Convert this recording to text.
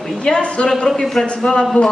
Я 40 років працювала.